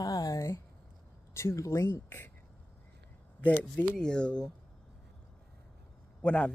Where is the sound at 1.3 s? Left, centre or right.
Left.